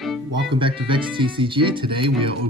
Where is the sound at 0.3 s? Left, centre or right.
Centre.